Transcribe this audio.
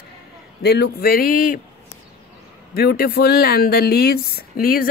They look very beautiful, and the leaves.